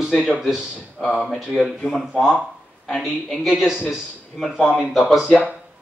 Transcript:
Usage of this material human form, and he engages his human form in tapasya.